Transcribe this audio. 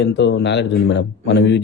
ఎంతో నాలెడ్జ్ ఉంది మేడం. మనం యూజ్.